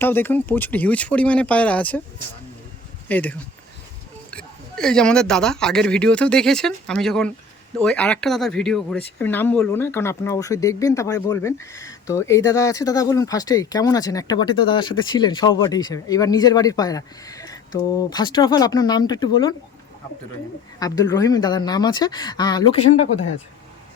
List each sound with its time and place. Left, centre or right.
0.0 s speech: centre
3.1 s speech: centre
20.7 s speech: centre